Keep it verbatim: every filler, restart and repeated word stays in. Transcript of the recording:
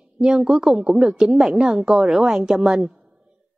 nhưng cuối cùng cũng được chính bản thân cô rửa oan cho mình.